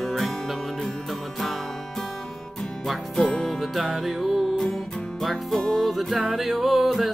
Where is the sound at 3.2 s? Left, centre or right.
Centre.